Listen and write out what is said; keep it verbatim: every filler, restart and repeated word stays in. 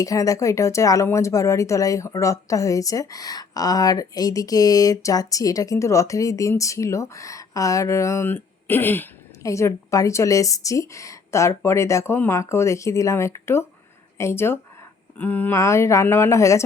এখানে দেখো, এটা হচ্ছে আলমগঞ্জ বারোয়ারিতলায় রথটা হয়েছে। আর এইদিকে যাচ্ছি, এটা কিন্তু রথেরই দিন ছিল। আর এই যে বাড়ি চলে এসেছি। তারপরে দেখো মাকেও দেখিয়ে দিলাম একটু। এই যে মায়ের রান্নাবান্না হয়ে গেছে।